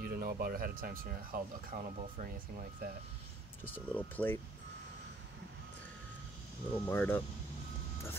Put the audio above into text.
You to know about it ahead of time so you're not held accountable for anything like that. Just a little plate, a little marred up.